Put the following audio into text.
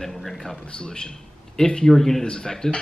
Then we're going to come up with a solution. If your unit is affected,